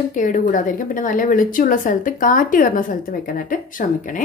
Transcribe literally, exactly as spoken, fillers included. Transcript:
കേടുകൂടാതിരിക്കും. പിന്നെ നല്ല വെളിച്ചമുള്ള സ്ഥലത്ത്, കാറ്റ് കയറുന്ന സ്ഥലത്ത് വെക്കാനായിട്ട് ശ്രമിക്കണേ.